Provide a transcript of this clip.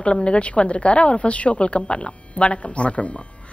நிகழ்ச்சிக்கு வந்திருக்காரு. அவர் first show welcome பண்ணலாம். வணக்கம். வணக்கங்கம்மா.